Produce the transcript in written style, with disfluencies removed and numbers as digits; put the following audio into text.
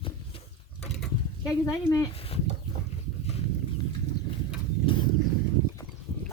แกอยู่ไสนี่แม่